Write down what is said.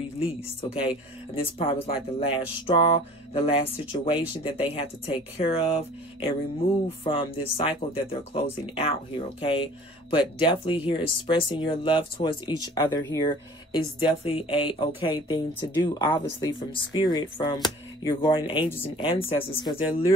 Released, okay? And this probably was like the last straw, the last situation that they had to take care of and remove from this cycle that they're closing out here, okay? But definitely here, expressing your love towards each other here is definitely a okay thing to do, obviously, from spirit, from your guardian angels and ancestors, because they're literally